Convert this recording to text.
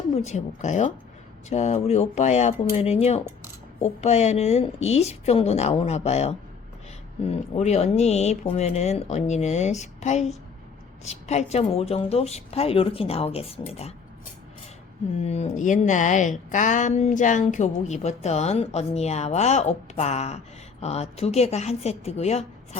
한번 재볼까요? 자, 우리 오빠야 보면은요, 오빠야는 20 정도 나오나 봐요. 우리 언니 보면은 언니는 18, 18.5 정도, 18 요렇게 나오겠습니다. 옛날 깜장 교복 입었던 언니야와 오빠 두 개가 한 세트고요.